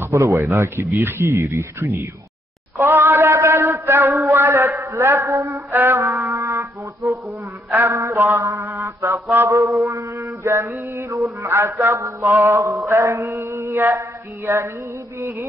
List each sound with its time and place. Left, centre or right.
0.0 s speech: right
1.0 s mantra: right
1.3 s speech: right
2.8 s a sound: right
3.3 s a sound: right
4.4 s mantra: right
5.1 s music: right
7.2 s a man's voice: right
8.0 s mantra: right
10.1 s mantra: right
11.7 s mantra: right
12.9 s mantra: right
13.8 s mantra: right